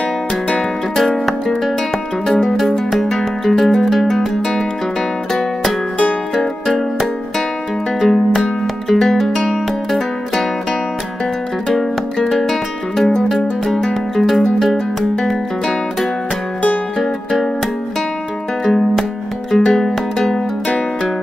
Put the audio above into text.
(no speech)